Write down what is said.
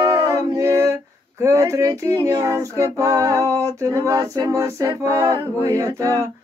Doamne, către Tine am scăpat, învață-mă să fac voia Ta.